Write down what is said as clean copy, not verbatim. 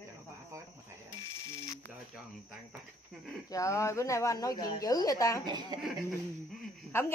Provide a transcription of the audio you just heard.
Bà có mà thẻ lo cho thằng tăng. Trời ơi, bữa nay anh nói chuyện dữ vậy ta. Không.